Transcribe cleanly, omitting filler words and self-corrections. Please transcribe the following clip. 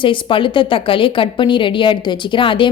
Size பழுத்த தக்காளியை cut பண்ணி ரெடியாக எடுத்து வச்சுக்கிறேன். அதே